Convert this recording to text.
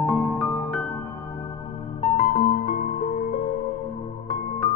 (no speech)